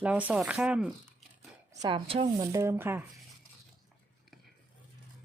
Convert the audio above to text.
เราสอดข้าม3ช่องเหมือนเดิมค่ะ